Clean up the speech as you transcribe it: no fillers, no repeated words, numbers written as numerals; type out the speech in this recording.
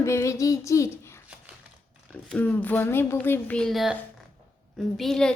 Відійдіть. Вони були біля.